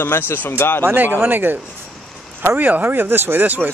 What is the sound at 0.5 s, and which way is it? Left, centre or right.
Speech, left.